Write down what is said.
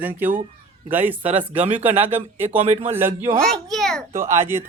કેવું ગઈ, સરસ ગમ્યું કે ના ગમ્યું એ કોમેન્ટમાં લખજો. હા, તો આજે.